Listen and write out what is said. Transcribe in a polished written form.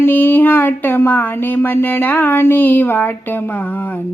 હાટમાં ને મનડાની વાટમાં.